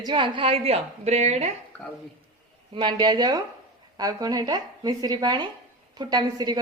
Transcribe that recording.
ଜୁଆଁ ଖାଇଦିଅ ବ୍ରେଡ। ଖାଉଛି। ମାଣ୍ଡିଆ ଯାଉ, ଆଉ କଣ ଏଇଟା ମିସିରି ପାଣି, ଫୁଟା ମିସିରି।